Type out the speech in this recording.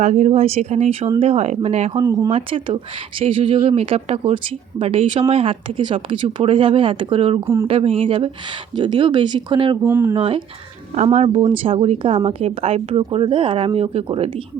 বাঘের ভয় সেখানেই সন্ধে হয়, মানে এখন ঘুমাচ্ছে তো সেই সুযোগে মেকআপটা করছি, বাট এই সময় হাত থেকে সব কিছু পড়ে যাবে, হাতে করে ওর ঘুমটা ভেঙে যাবে। যদিও বেশিক্ষণের ঘুম নয়। আমার বোন সাগরিকা আমাকে আইব্রো করে দেয় আর আমি ওকে করে দিই।